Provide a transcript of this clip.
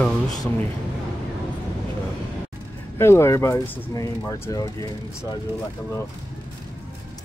This is me. Hello everybody, this is me, Martell again. So I do like a little